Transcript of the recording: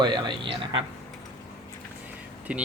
อะไรอย่างเงี้ยนะครับ ทีนี้